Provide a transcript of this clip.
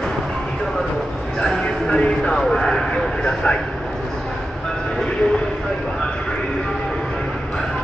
右側の左エスカレーターをご利用ください。ご利用の際は。